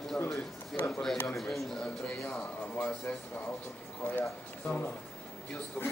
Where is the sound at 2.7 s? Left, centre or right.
Left.